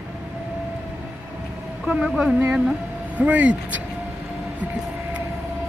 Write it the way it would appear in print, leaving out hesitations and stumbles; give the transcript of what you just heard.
Kommer gå ner nu. Wait.